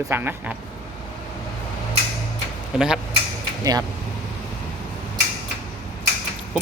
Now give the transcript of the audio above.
ฟังนะครับ เห็นไหมครับ นี่ครับ